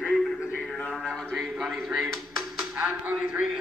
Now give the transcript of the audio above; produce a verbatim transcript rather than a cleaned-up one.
Three, three, three, twenty-three, and twenty-three.